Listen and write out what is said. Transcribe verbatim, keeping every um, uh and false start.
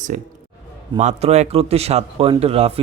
মাত্র একরত্তি সাত পয়েন্টের রাফি।